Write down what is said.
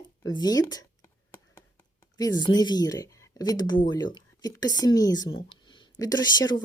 від зневіри, від болю, від песимізму, від розчарування.